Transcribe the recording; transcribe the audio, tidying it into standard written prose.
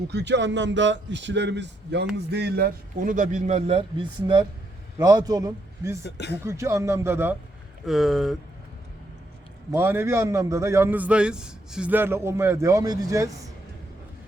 Hukuki anlamda işçilerimiz yalnız değiller. Onu da bilmeliler, bilsinler. Rahat olun. Biz hukuki anlamda da manevi anlamda da yanınızdayız. Sizlerle olmaya devam edeceğiz.